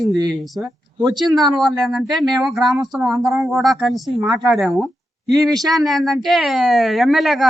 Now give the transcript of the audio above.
Sir వచ్చిన దానివల్ల ఏంటంటే మేము గ్రామస్తులం అందరం కూడా కలిసి మాట్లాడాము. ఈ విషయాన్ని ఏంటంటే ఎమ్మెల్యే గారు.